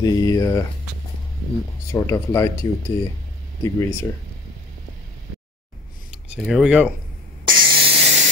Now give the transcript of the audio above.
The sort of light duty degreaser. So here we go.